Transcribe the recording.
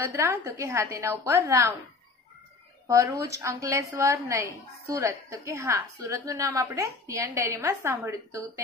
વડોદરા, તો કે હા, તેના ઉપર રાઉન્ડ. ભરૂચ, અંકલેશ્વર નહીં. સુરત, તો કે હા, સુરતનું નામ આપણે રિયાન ડાયરીમાં સાંભળ્યું હતું.